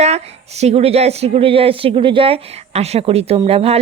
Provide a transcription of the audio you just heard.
শ্রীগুরু জয়, শ্রীগুরু জয়, শ্রীগুরু জয়। আশা করি তোমরা ভালো।